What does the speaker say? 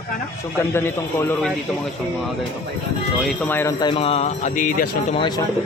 So ganda nitong colorway dito mga guys, oh, mga ganito. So ito mayroon tayong mga Adidas nito mga guys, oh.